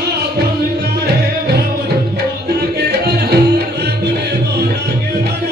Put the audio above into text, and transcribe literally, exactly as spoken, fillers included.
बन गए। मौला के।